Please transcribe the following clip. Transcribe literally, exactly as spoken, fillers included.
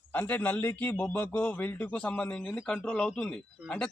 అంటే నల్లికి, బొబ్బకు, విల్టుకు సంబంధించింది కంట్రోల్ అవుతుంది. అంటే.